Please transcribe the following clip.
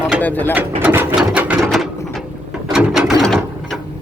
เริ่มเสร็จแล้ว